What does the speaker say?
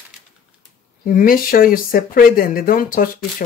You make sure you separate them, they don't touch each other.